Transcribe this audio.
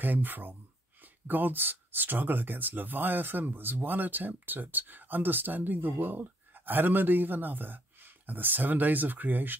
Came from. God's struggle against Leviathan was one attempt at understanding the world, Adam and Eve another, and the 7 days of creation.